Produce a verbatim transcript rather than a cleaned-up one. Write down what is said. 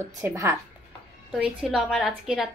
হচ্ছে ভাত। তো এই ছিল আমার আজকে রাত।